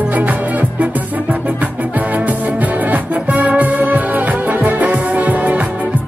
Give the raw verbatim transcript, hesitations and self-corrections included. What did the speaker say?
(no speech)